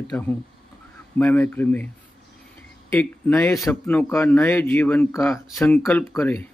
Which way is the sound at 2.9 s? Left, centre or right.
Centre.